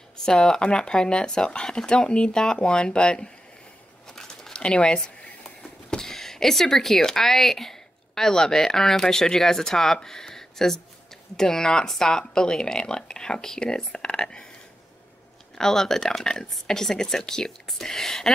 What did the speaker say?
So I'm not pregnant, so I don't need that one, but anyways, it's super cute. I love it. I don't know if I showed you guys the top. It says, do not stop believing. Like, how cute is that? I love the donuts. I just think it's so cute. And